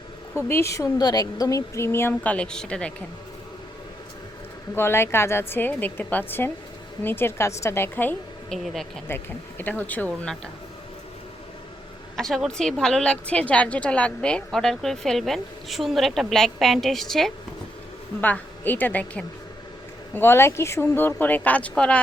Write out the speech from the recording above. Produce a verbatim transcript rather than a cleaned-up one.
খুবই সুন্দর, একদমই প্রিমিয়াম কালেকশন। এটা দেখেন, গলায় কাজ আছে, দেখতে পাচ্ছেন। নিচের কাজটা দেখাই, এই যে দেখেন, দেখেন এটা হচ্ছে ওড়নাটা। আশা করছি ভালো লাগছে। যার যেটা লাগবে অর্ডার করে ফেলবেন। সুন্দর একটা ব্ল্যাক প্যান্ট এসছে। বাহ, এইটা দেখেন, গলায় কি সুন্দর করে কাজ করা।